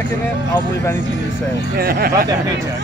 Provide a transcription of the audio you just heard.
In it, I'll believe anything you say. About that paycheck.